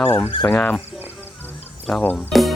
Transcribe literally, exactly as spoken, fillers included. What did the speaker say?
ครับผมสวยงาม ครับผม